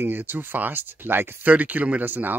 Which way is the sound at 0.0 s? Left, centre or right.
Right.